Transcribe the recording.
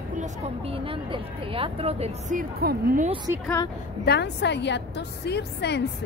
Los combinan del teatro, del circo, música, danza y actos circenses.